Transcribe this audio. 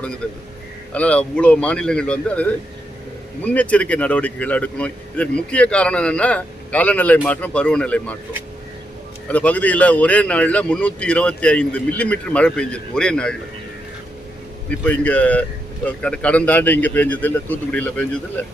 தொடங்குது. அதனால் அவ்வளோ மாநிலங்கள் வந்து அது முன்னெச்சரிக்கை நடவடிக்கைகள் எடுக்கணும். இதற்கு முக்கிய காரணம் என்னென்னா காலநிலை மாற்றம், பருவநிலை மாற்றம். அந்த பகுதியில் ஒரே நாளில் 325 மில்லிமீட்டர் மழை பெஞ்சிருக்கு ஒரே நாளில். இப்போ இங்கே கடந்த ஆண்டு இங்கே பெஞ்சது இல்லை, தூத்துக்குடியில் பெஞ்சது இல்லை.